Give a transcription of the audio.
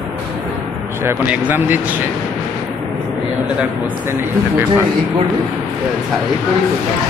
সে এখন এক্সাম দিচ্ছে। এই হলে তার কোশ্চেন, এই হলে পেপার। এই করবি, এই করবি কোথায়?